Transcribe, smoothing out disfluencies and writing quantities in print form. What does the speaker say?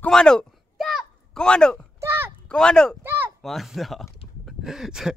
Komando. Komando. Komando. Mantap.